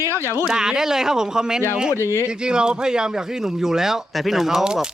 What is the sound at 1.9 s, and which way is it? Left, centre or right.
Speech, right.